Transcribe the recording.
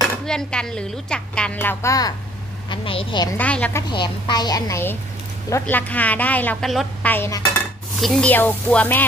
เพื่อนกันหรือรู้จักกันเราก็ อันไหนแถมได้เราก็แถมไปอันไหน ลดราคาได้เราก็ลดไปนะ ชิ้นเดียวกลัวแม่